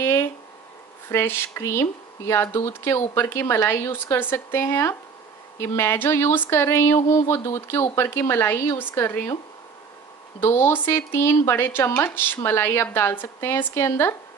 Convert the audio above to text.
ये fresh cream या दूध के ऊपर की मलाई यूज़ कर सकते हैं आप। ये मैं जो यूज़ कर रही हूँ वो दूध के ऊपर की मलाई यूज़ कर रही हूँ। 2 से 3 बड़े चम्मच मलाई आप डाल सकते हैं इसके अंदर।